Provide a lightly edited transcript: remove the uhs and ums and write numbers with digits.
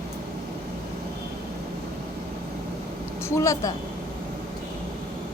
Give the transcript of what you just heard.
ফুল হাতা।